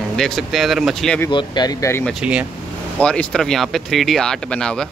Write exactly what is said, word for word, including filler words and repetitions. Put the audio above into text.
देख सकते हैं इधर मछलियाँ भी बहुत प्यारी प्यारी मछलियाँ हैं। और इस तरफ यहाँ पे three D art बना हुआ है।